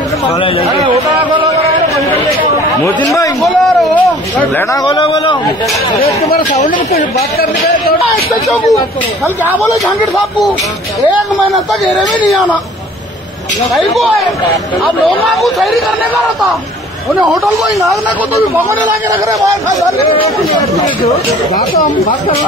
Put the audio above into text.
मोहसिन भाई लेना बोलो बोलो। तुम्हारा साउंड में बात करने का कल क्या बोले जहांगीर साहब को, एक महीना तक एरे में नहीं आना। सही को है। अब लोगों को सैरी करने का रहता, उन्हें होटल को ही को तो भी भगोने लाके रख रहे बाहर। हम बात कर।